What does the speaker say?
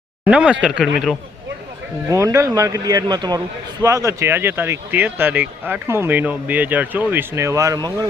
નમસ્કાર ખેડૂત મિત્રો, ગોંડલ માર્કેટ યાર્ડમાં તમારું સ્વાગત છે. આજે તારીખ 13 તારીખ, આઠમો મહિનો 2024ને વાર મંગળવાર.